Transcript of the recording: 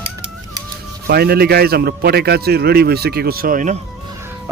Finally guys हाम्रो पटेका चाहिँ रेडी भइसकेको छ हैन।